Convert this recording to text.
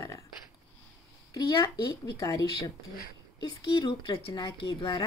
क्रिया एक विकारी शब्द है। इसकी रूप रचना के द्वारा।